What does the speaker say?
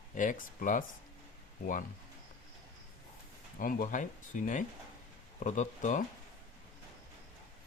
X plus 1. Ombo hai swinai prodotto.